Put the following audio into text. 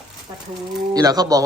ปลาทู อีหล่าเขาบอก